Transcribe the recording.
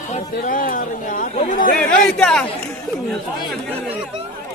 Rohitha.